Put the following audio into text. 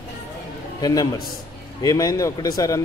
10 numbers. ఏమైంది ఒకటేసారి?